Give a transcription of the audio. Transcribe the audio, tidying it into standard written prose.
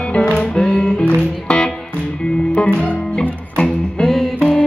My baby. Maybe.